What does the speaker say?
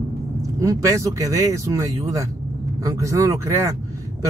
Un peso que dé es una ayuda, aunque usted no lo crea.